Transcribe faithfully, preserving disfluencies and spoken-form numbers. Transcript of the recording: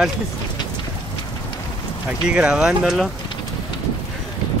Aquí grabándolo.